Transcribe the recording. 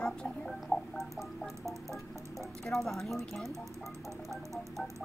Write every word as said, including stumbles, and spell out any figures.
Drops in here. Let's get all the honey we can.